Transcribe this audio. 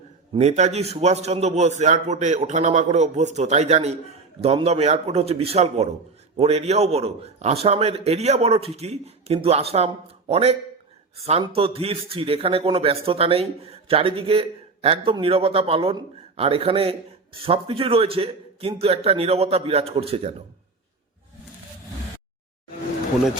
নেতাজি সুভাষচন্দ্র বোস এয়ারপোর্টে ওঠানামা করে অভ্যস্ত, তাই জানি দমদম এয়ারপোর্ট হচ্ছে বিশাল বড়, ওর এরিয়াও বড়। আসামের এরিয়া বড় ঠিকই, কিন্তু আসাম অনেক শান্ত, ধীর, স্থির। এখানে কোনো ব্যস্ততা নেই, চারিদিকে একদম নীরবতা পালন। আর এখানে সব কিছুই রয়েছে, কিন্তু একটা নীরবতা বিরাজ করছে যেন। ফোনে।